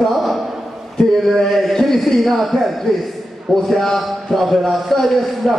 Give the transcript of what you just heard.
Till Kristina Tellqvist. Hon ska framföra Sveriges.